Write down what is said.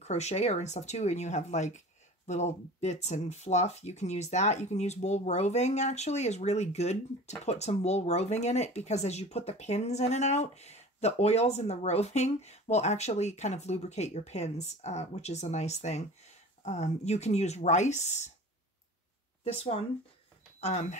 Crocheter and stuff too, and you have like little bits and fluff, you can use that. You can use wool roving. Actually, is really good to put some wool roving in it, because as you put the pins in and out, the oils in the roving will actually kind of lubricate your pins, which is a nice thing. You can use rice. This one